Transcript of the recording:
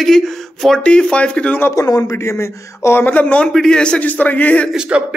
की 45 की दे दूंगा आपको नॉन पीटीए में। और मतलब नॉन पीटीए ऐसे जिस तरह ये है, इसका।